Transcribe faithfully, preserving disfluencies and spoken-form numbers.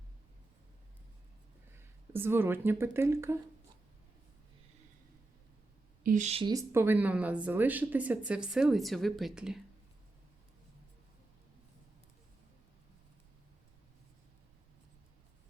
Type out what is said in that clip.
Зворотня петелька. І шість повинно в нас залишитися, це все лицьові петлі.